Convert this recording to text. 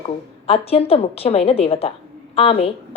అత్యంత ముఖ్యమైన దేవత. ఆమె.